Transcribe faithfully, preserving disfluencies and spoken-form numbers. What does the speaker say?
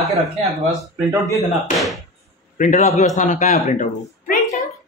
के रखे हैं आपके पास, प्रिंट आउट दिए थे ना आपको? प्रिंट आउट आपके पास था ना, कहाँ है प्रिंट आउट वो? Print.